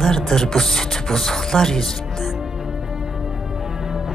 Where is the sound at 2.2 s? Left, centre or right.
Centre.